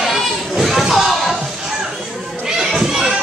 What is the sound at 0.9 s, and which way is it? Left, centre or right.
Slam, centre.